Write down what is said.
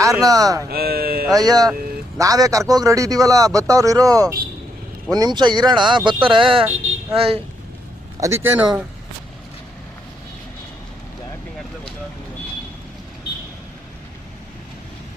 ಯಾರನ್ನ? ಅಯ್ಯ, ನಾವೇ ಕರ್ಕೋಗಿ ರೆಡಿ ಇದೀವಲ್ಲ, ಬತ್ತವ್ರು ಇರು, ಒಂದ್ ನಿಮಿಷ ಇರೋಣ, ಬರ್ತಾರೆ. ಅಯ್ಯ, ಅದಕ್ಕೇನು? ಯಾಕೆ ಹಿಂಗೆ ಆಡ್ತಾರೆ ಗೊತ್ತಿಲ್ಲ ನಿಮ್ಗೆ.